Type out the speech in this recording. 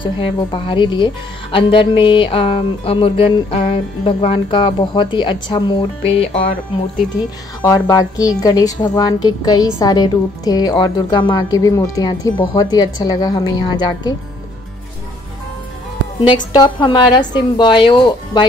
जो है वो बाहर ही लिए। अंदर में मुर्गन भगवान का बहुत ही अच्छा मोर पे और मूर्ति थी और बाकी गणेश भगवान के कई सारे रूप थे और दुर्गा माँ की भी मूर्तियाँ थी। बहुत ही अच्छा लगा हमें यहाँ जाके। नेक्स्ट स्टॉप हमारा सिम्बायो।